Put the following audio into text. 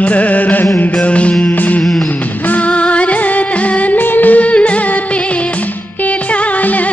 ഭാരതമെന്ന പേർ കേട്ടാൽ.